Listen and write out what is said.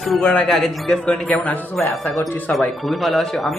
শুরু করার আগে আগে জিজ্ঞেস করেনি কেমন আছো সবাই, আশা করছি সবাই খুবই ভালো আছো। আমি।